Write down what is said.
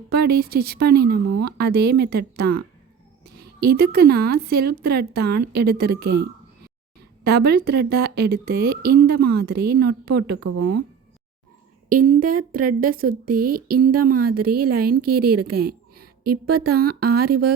எப்படி ஸ்டிச் பண்ணினமோ அதே மெத்தட் தான். இதுக்கு நான் சில்க் த்ரெட் தான் எடுத்திருக்கேன். டபுள் த்ரெட்டாக எடுத்து இந்த மாதிரி நொட் போட்டுக்குவோம். இந்த த்ரெட்டை சுற்றி இந்த மாதிரி லைன் கீறி இருக்கேன். இப்போ தான் ஆரி.